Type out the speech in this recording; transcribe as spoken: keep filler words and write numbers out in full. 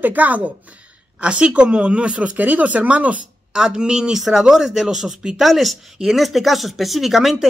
Pecado. Así como nuestros queridos hermanos administradores de los hospitales, y en este caso específicamente.